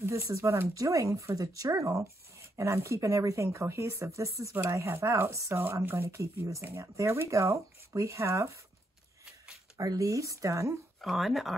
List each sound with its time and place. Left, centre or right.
0.0 s speech: right
2.6 s speech: right
4.8 s speech: right
5.6 s speech: right
6.0 s speech: right
9.8 s speech: right
11.0 s speech: centre